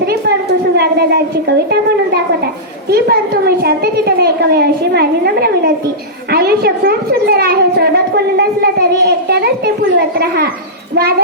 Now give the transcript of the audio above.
पण कुसुमाग्रजांची कविता म्हणून दाखवतात. ती पण तुम्ही शांततेने ऐकावे अशी माझी नम्र विनंती. आयुष्य खूप सुंदर आहे. सोबत कोणी नसलं तरी एकट्यानंच ते फुलवत राहा. वादळ.